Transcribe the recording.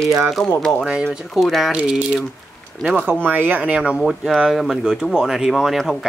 Thì có một bộ này mình sẽ khui ra, thì nếu mà không may á, anh em nào mua mình gửi trúng bộ này thì mong anh em thông cảm.